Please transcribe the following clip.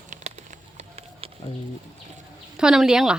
ไอ้ ท่อน้ำเลี้ยงเหรอ?